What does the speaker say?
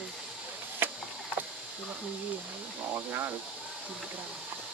ល្អស្អាត។